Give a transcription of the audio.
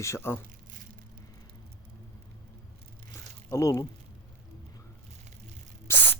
Al. Al oğlum. Psst.